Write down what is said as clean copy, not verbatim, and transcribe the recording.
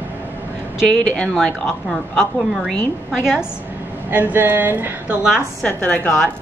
Jade and like aquamarine, I guess. And then the last set that I got.